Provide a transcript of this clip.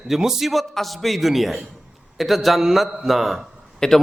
যে মুসিবত আসবেই দুনিয়ায়, এটা জান্নাত না, এটা।